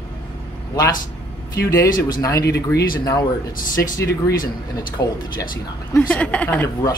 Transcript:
Last few days it was 90 degrees, and now it's 60 degrees, and it's cold to Jesse and I. So we're kind of